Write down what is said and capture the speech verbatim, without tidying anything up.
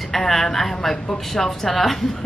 And I have my bookshelf set up.